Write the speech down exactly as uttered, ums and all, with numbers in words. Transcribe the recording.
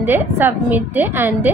Submit and.